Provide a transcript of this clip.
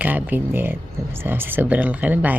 Cabinet. Sa sobrang laki ng bahay.